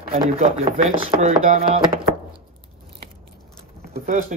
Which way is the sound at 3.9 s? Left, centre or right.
Right.